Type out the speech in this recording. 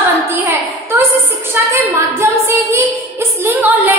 बनती है। तो इस शिक्षा के माध्यम से ही इस लिंग और।